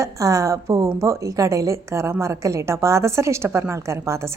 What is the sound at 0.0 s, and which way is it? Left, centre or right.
A woman's voice, right.